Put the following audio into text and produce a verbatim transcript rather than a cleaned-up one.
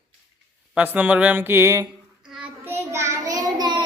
পাঁচ নম্বর ব্যায়াম কি? হাতে গাড়ে।